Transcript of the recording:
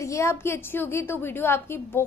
ये आपकी अच्छी होगी तो वीडियो आपकी।